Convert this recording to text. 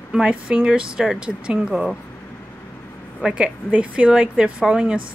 My fingers start to tingle. They feel like they're falling asleep.